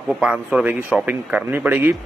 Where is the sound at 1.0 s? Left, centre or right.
Right.